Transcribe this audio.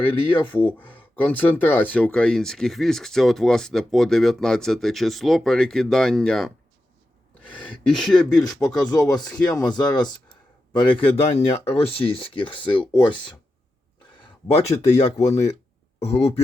Рельєфу концентрація українських військ, це от, власне, по 19 число перекидання. І ще більш показова схема зараз перекидання російських сил. Ось. Бачите, як вони.